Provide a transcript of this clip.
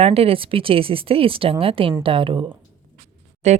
ఇలాంటి రెసిపీ చేసిస్తే ఇష్టంగా తింటారు.